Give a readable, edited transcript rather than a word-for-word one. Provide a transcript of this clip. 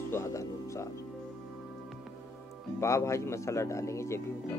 स्वाद अनुसार। पाव भाजी मसाला डालेंगे जब भी उनका।